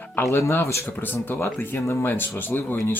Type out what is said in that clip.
Але навичка презентувати є не менш важливою, ніж